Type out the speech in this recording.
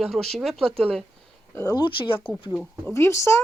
Гроші виплатили. Лучше я куплю вівса.